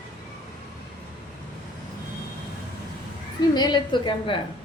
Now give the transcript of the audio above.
ನೀ ಮೇಲೆತ್ತು ಕ್ಯಾಮ್ರಾ.